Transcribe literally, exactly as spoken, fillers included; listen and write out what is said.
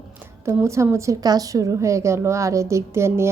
তো মুছামুছির কাজ শুরু হয়ে গেল। আর এদিক দিয়ে নিয়ে।